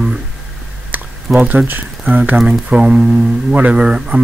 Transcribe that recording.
voltage coming from whatever.